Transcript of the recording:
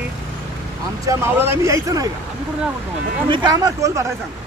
आमच्या मावळात आम्ही यायचं नाही का? आम्ही कुठे नाही बोलतो? तुम्ही का आम्हाला टोल भरायला सांगा.